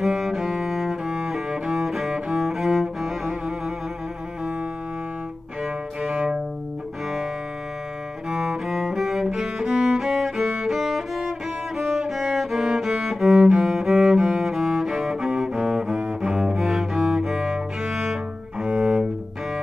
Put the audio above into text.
(no speech)